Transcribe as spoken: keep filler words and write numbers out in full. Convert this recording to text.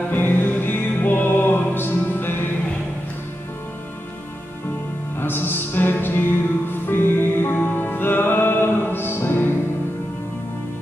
Beauty warps and fades. I suspect you feel the same.